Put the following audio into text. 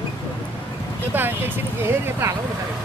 यता एकछिन हेर, यता हालौँ न।